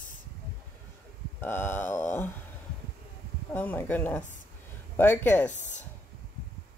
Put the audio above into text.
Oh my goodness. Focus.